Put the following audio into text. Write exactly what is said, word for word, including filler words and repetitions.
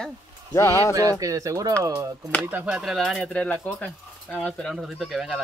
Ya, sí, pero es que de seguro, como ahorita fue a traer la Dani a traer la coca. Vamos a esperar un ratito que venga la